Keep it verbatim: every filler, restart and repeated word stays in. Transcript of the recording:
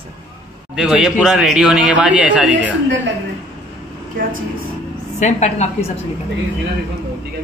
देखो ये पूरा रेडी होने के बाद ये ऐसा दिखेगा। सुंदर लग रहा है। क्या चीज? सेम पैटर्न आपके हिसाब से निकाला। लेकिन इसमें मोती का।